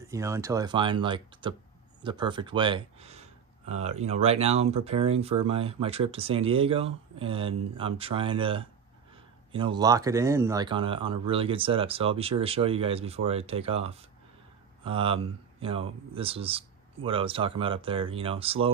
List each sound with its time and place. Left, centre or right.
0.0 s speech: centre